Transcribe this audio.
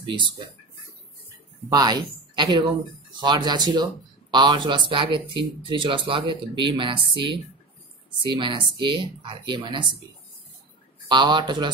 B square by একই রকম হর যা ছিল, পাওয়ার চলে আসবে আগে, থ্রি থ্রি চলে আসলো আগে, তো B minus C, C minus A R A minus B. পাওয়ারটা চলে।